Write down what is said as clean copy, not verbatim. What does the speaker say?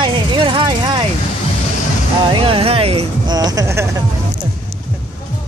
Hi, ingon hi, hi. Ah, ingon hi. Ah.